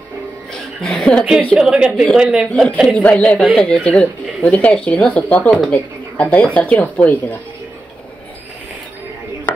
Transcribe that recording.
Какая богатая больная фантазия. Не больная фантазия, я тебе говорю. Выдыхаешь через нос, вот попробуй, блядь. Отдает сортиром в поезде, нахуй.